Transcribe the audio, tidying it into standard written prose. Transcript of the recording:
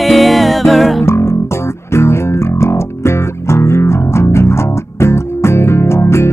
Ever.